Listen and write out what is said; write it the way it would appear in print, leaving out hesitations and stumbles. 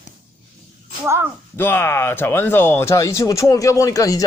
왕. 와, 자, 완성. 자, 이 친구 총을 껴보니까 이제.